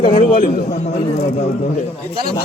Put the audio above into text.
हळू बॉल.